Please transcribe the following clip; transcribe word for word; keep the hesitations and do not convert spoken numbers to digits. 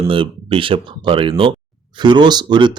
എന്ന് ബിഷപ്പ് പറയുന്നു. ഫിറോസ് ഒരു.